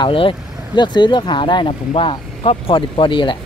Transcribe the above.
เลย เลือกซื้อเลือกหาได้นะผมว่าก็พอดิบพอดีแหละ